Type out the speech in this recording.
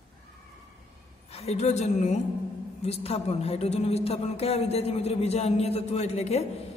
હાઇડ્રોજનનું વિસ્થાપન. હાઇડ્રોજનનું વિસ્થાપન કયા, વિદ્યાર્થી મિત્રો? બીજા અન્ય તત્વ એટલે કે